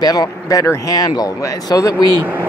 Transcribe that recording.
better handle so that we